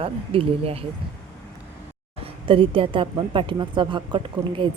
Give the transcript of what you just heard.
दिलेले आहेत. तरी ते आता आपण पाठीमागचा भाग कट करून घ्यायचा.